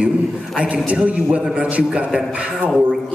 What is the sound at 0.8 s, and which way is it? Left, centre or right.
Speech, right.